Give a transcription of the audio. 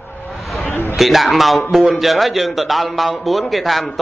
គេដាក់ម៉ោង4អញ្ចឹងហើយយើងទៅដល់ម៉ោង4គេថាមិន។